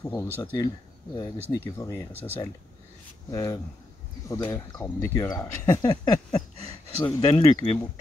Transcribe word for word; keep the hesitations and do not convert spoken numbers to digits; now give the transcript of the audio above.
Forholde seg til eh, hvis den ikke varierer seg selv. Eh, og det kan den ikke gjøre her. Så den luker vi bort.